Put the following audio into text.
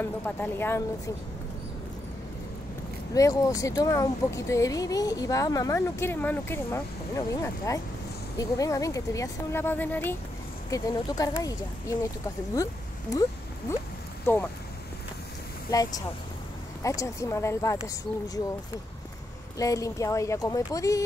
Pataleando, en fin. Luego se toma un poquito de bibi y va, mamá, no quiere más, no quiere más. Bueno, venga, trae. Digo, venga, ven, que te voy a hacer un lavado de nariz, que te noto cargadilla. Y en esto que hace, toma. La he echado. La he echado encima del bate suyo, en fin. Le he limpiado a ella como he podido.